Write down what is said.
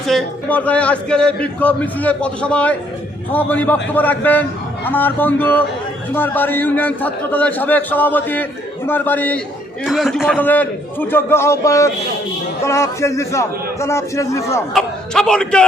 পর্যায়ে আজকের এই বিক্ষোভ মিছিলে পথসভায় সমাপনী বক্তব্য রাখবেন আমার বন্ধু জুমারবাড়ি ইউনিয়ন ছাত্র দলের সাবেক সভাপতি, জুমারবাড়ি ইউনিয়ন যুব দলের সুযোগ্য আহ্বায়ক জনাব সিরাজুল ইসলাম, জনাব সিরাজুল ইসলাম। স্বপনকে।